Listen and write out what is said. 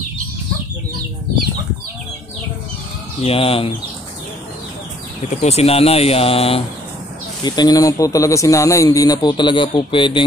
Yan. Ito po si nanay. Kita niyo naman po talaga si nanay, hindi na po talaga po pwedeng